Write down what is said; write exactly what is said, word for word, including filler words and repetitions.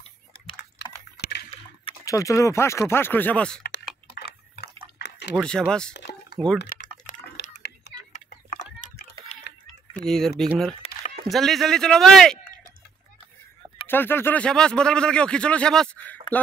चलो चलो फास्ट करो फास्ट करो, शाबाश, गुड शाबाश गुड। ये इधर बिगनर, जल्दी जल्दी चलो भाई, चल चल चलो शाबाश, बदल बदल के ओके चलो शाबाश।